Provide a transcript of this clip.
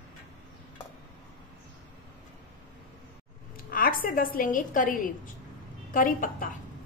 8 से 10 लेंगे curry leaves, करी पत्ता।